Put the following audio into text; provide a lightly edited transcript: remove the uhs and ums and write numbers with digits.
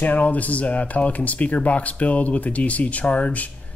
Channel. This is a Pelican speaker box build with a DC charge.